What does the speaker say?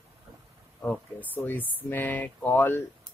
Okay, सो इसमें call.